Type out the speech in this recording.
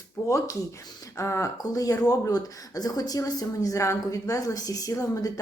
Спокій, коли я роблю, от захотілося мені зранку, відвезла всіх, сіла в медитацію.